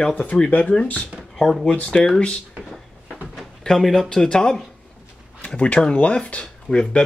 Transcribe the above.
Out the three bedrooms, hardwood stairs coming up to the top. If we turn left, we have